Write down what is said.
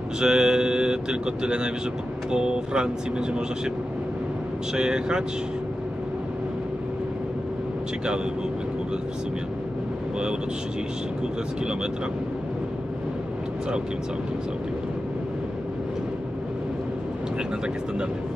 Że tylko tyle najwyżej po Francji będzie można się przejechać. Ciekawy byłby, kurde, w sumie. Bo euro 30, kurde, z kilometra. Całkiem, całkiem, całkiem. Jak na takie standardy.